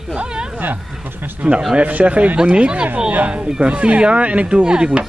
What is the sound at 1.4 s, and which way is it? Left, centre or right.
Speech, right.